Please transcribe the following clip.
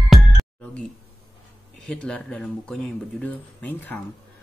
Ideologi Hitler dalam bukunya yang berjudul Mein Kampf.